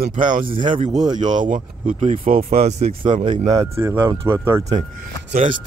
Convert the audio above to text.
Pounds. This is heavy wood, y'all. 1, 2, 3, 4, 5, 6, 7, 8, 9, 10, 11, 12, 13. So that's